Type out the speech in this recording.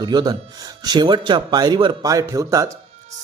दुर्योधन शेवटच्या पायरीवर पाय ठेवताच.